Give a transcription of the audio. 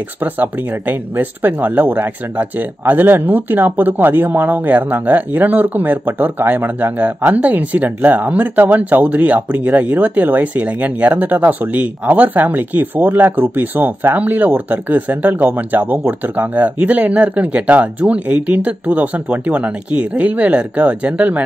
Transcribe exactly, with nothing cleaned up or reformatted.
Express அப்படிங்கிற train west பெங்கால்ல ஒரு accident ஆச்சு. அதுல நூத்தி நாற்பதுக்கும் அதிகமானவங்க இறந்தாங்க, இருநூறுக்கும் மேற்பட்டோர் காயமடைஞ்சாங்க. அந்த இன்சிடென்ட்ல அமிர்தவன் சௌத்ரி அப்படிங்கிற இருபத்தி ஏழு வயசு இளைஞன் இறந்துட்டதா சொல்லி அவர் ஃபேமிலிக்கு ஃபோர் லேக் ருபீஸும் ஃபேமிலியில ஒருத்தருக்கு சென்ட்ரல் கவர்மெண்ட் ஜாபும் கொடுத்திருக்காங்க. இதுல என்ன இருக்குன்னு கேட்டா June eighteenth two thousand twenty one அன்னைக்கு ரயில்வேல இருக்க ஜெனரல்.